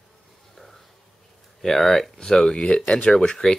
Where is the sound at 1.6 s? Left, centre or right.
Centre.